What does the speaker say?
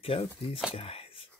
Check out these guys.